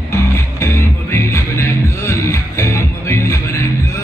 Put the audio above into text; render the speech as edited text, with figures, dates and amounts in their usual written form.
I'ma be living that good life. I'ma be living that good.